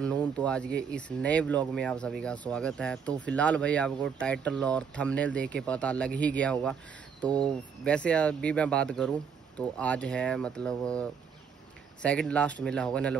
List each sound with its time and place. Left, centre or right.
0.0 s speech: centre
7.2 s speech: centre
7.8 s speech: centre